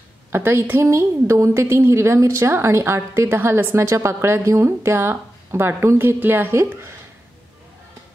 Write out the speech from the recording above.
आता इथे मी 2 ते 3 हिरव्या मिरच्या आणि 8 ते 10 लसणाच्या पाकळ्या घेऊन त्या वाटून घेतल्या आहेत.